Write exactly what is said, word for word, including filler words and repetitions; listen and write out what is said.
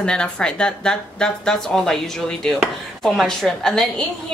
And then I fry that that that that's all I usually do for my shrimp. And then in here.